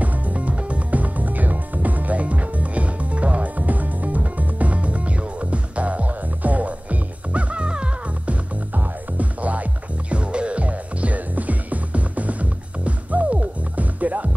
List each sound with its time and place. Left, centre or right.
0.0 s music: right